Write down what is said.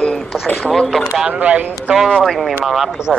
Y pues estuvo tocando ahí todo y mi mamá pues.